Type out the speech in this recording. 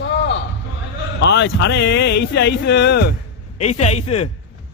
아, 잘해. 에이스야, 에이스. 에이스야, 에이스.